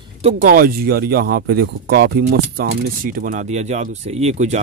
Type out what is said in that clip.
तो गाइस यार यहाँ पे देखो काफी मस्त सामने सीट बना दिया जादू से, ये कोई।